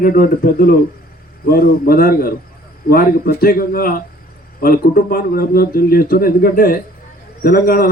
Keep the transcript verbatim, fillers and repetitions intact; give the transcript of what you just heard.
పెద్దలు వారు మదార్ గారు, వారికి ప్రత్యేకంగా వాళ్ళ కుటుంబాన్ని కూడా అభినందనలు తెలియజేస్తున్నారు. ఎందుకంటే తెలంగాణ.